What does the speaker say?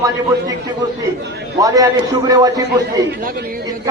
आणि मुस्तिकची कुस्ती, वाली आणि सुग्रीवाची कुस्ती.